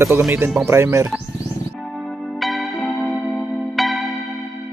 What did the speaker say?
Ito gamitin pang primer.